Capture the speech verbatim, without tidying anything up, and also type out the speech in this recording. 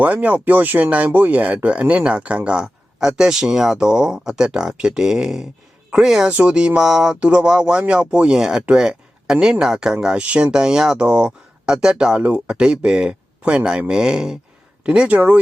ဝမ်းမြောက်ပျော်ရွှင်နိုင်ဖို့ရန်အတွက်အနစ်နာခံကာအသက်ရှင်ရသောအသက်တာဖြစ်တယ်။ခရစ်ယာန်ဆိုသည်မှာသူတစ်ပါးဝမ်းမြောက်ဖို့ရန်အတွက်အနစ်နာခံကာရှင်သန်ရသောအသက်တာလို့အဓိပ္ပာယ်ဖွင့်နိုင်မယ်။ဒီနေ့ကျွန်တော်တို့။